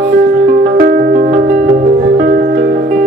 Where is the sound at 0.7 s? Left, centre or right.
Right.